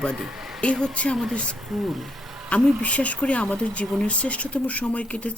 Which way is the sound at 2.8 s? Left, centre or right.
Left.